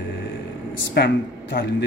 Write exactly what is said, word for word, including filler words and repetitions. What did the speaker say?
Sperm tahlilinde.